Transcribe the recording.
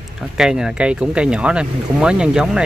Cây này là cây cũng cây nhỏ đây, mình cũng mới nhân giống đây.